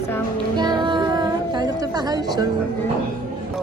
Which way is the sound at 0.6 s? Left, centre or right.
Centre.